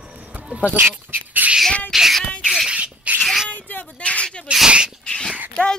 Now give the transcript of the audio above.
パソコン。大丈夫、大丈夫、大丈夫、大丈夫。大